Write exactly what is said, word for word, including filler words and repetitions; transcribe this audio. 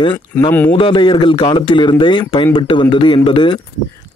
நம் மூதாதையர்கள் காலத்திலிருந்தே பயன்பட்டு வந்தது என்பது.